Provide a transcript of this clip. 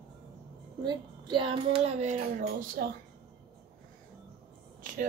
Mettiamo la vera rosa.